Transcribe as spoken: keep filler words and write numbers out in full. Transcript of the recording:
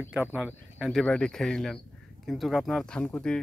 আপনার অ্যান্টিবায়োটিক খেয়ে নিলেন, কিন্তু আপনার থানকুতি।